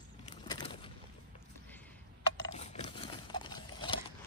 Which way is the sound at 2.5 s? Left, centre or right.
Left.